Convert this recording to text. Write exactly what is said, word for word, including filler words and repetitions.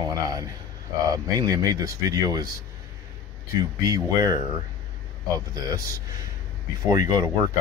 On. Uh, mainly I made this video is to beware of this before you go to work.